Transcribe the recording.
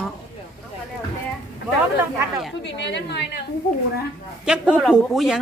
บ่ บ่ต้องผัดดอก ปูนะ จักปูผู้ปูหยัง